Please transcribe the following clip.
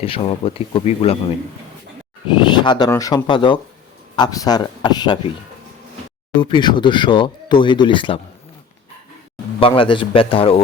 সভাপতি কবি গোলাম আমিন, সাধারণ সম্পাদক আফসার আশরাফি, ইউপি সদস্য তৌহিদুল ইসলাম। বাংলাদেশ বেতার ও।